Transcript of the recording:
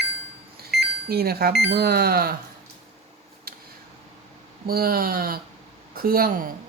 นี่นะครับเมื่อเครื่อง